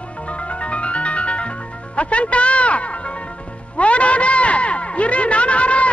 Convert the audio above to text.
வசந்தா, ஓடாத, இரு, நான் வரேன்.